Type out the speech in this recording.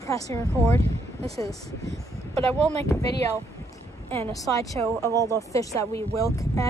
Pressing record. But I will make a video and a slideshow of all the fish that we will catch.